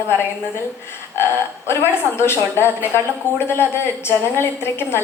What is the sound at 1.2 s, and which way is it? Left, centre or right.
Speech, left.